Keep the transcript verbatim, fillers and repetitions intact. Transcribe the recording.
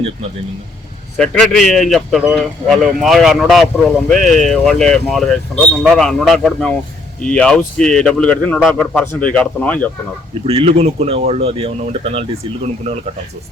చెప్తున్నారు దీని మీద? సెక్రటరీ ఏం చెప్తాడు? వాళ్ళు మామూలుగా నుడా అప్రూవల్ ఉంది, వాళ్ళే మామూలుగా ఇస్తున్నారు. నుడా నుడా కూడా మేము ఈ హౌస్కి డబ్బులు కడితే నుడా కూడా పర్సంటేజ్ కడుతున్నాం అని చెప్తున్నారు. ఇప్పుడు ఇల్లు కొనుక్కునే వాళ్ళు అది ఏమన్నా ఉంటే పెనాల్టీస్ ఇల్లు కొనుక్కునే వాళ్ళు కట్టాల్సి వస్తుంది.